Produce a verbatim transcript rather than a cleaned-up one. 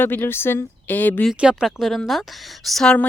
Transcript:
Bilirsin. E, büyük yapraklarından sarma.